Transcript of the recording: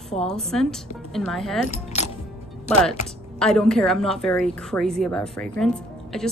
Fall scent in my head, but I don't care. I'm not very crazy about fragrance.